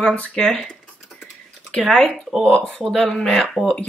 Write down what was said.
Ganske greit, og fordelen med å